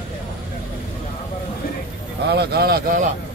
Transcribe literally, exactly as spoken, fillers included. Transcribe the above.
കാള കാള കാള.